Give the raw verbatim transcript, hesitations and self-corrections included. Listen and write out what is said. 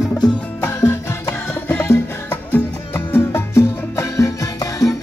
Chupa la caña, nena. Chupa la caña.